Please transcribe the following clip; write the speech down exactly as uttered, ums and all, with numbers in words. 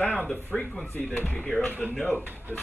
Sound, the frequency that you hear of the note, the